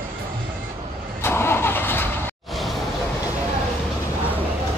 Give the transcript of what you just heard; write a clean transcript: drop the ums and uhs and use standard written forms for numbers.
(no speech)